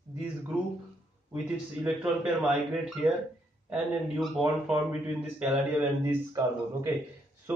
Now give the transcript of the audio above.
This group with its electron pair migrate here, and a new bond formed between this palladium and this carbon. Okay, so.